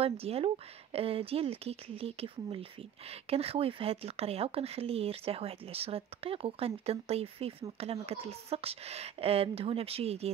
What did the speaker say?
ديالو ديال الكيك اللي كيف مولفين. كنخويه في هاد القريعه وكنخليه يرتاح واحد 10 دقائق، وكنبدا نطيب فيه في مقلة ما كتلصقش، مدهونه بشوية ديال.